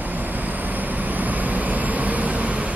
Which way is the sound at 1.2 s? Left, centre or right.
Right.